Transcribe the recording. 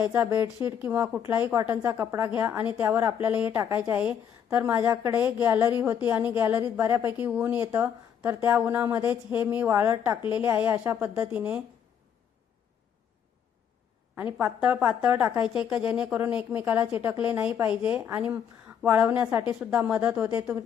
घ्यायचा, बेडशीट किंवा कुठलाही कॉटनचा कपडा घ्या आणि त्यावर आपल्याला हे टाकायचे आहे. तर माझ्याकडे गॅलरी होती आणि गॅलरीत बऱ्यापैकी ऊन येतं, तर त्या उन्हामध्येच हे मी वाळत टाकलेले आहे अशा पद्धतीने. आणि पातळ पातळ टाकायचे का जेणेकरून एकमेकाला चिटकले नाही पाहिजे आणि वाळवण्यासाठी सुद्धा मदत होते.